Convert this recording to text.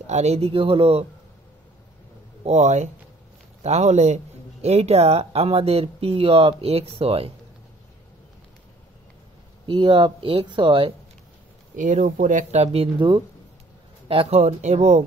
আর এদিকে হলো ওয়াই। তাহলে এইটা আমাদের P of X Y, P of X Y এর উপর একটা বিন্দু এখন, এবং।